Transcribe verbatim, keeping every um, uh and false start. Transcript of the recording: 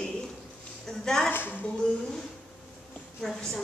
That blue represents.